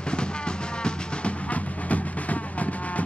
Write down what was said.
(no speech)